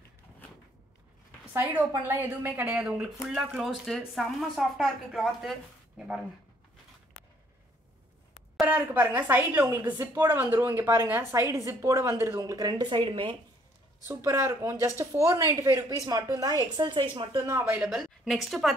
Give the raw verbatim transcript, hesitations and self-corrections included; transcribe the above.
Side ஓப்பன்லாம் எதுவுமே கிடையாது உங்களுக்கு. ஃபுல்லாக க்ளோஸ்டு. செம்ம சாஃப்டாக இருக்குது கிளாத்து. இங்கே பாருங்கள், சூப்பராக இருக்குது பாருங்கள். சைடில் உங்களுக்கு ஜிப்போட வந்துடும். இங்கே பாருங்கள், சைடு ஜிப்போட வந்துடுது உங்களுக்கு ரெண்டு சைடுமே. சூப்பராக இருக்கும். Just four ninety five rupees மட்டும் தான். எக்ஸல் சைஸ் மட்டும் தான் அவைலபிள். நெக்ஸ்ட்.